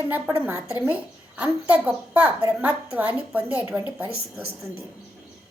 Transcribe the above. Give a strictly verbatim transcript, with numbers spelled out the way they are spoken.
ఉన్నప్పుడు మాత్రమే అంత గొప్ప బ్రహ్మత్వాన్ని పొందేటువంటి పరిస్థితి వస్తుంది.